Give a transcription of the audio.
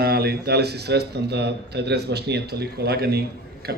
Ali da li si svestan da taj dres baš nije toliko lagan i kako